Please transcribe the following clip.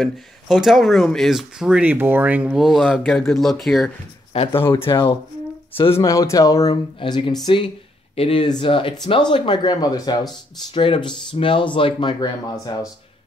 Hotel room is pretty boring. We'll get a good look here at the hotel. So this is my hotel room. As you can see, it smells like my grandmother's house. Straight up just smells like my grandma's house.